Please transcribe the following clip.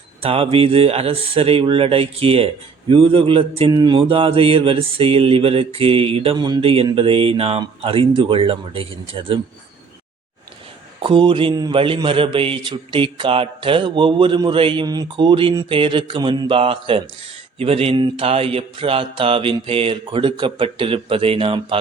தாவீது அரசரை உள்ளடக்கிய யூதகுலத்தின் மூதாதையர் வரிசையில் இவருக்கு இடம் உண்டு என்பதை நாம் அறிந்து கொள்ள முடிகின்றது. கூரின் வழிமரபை சுட்டிக்காட்ட ஒவ்வொரு முறையும் கூரின் பெயருக்கு முன்பாக இவரின் தாய் எப்ராத்தாவின் பெயர் கொடுக்கப்பட்டிருப்பதை நாம்.